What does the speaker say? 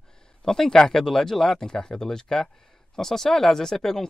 Então tem carro que é do lado de lá, tem carro que é do lado de cá. Então só você olhar, às vezes você pegou um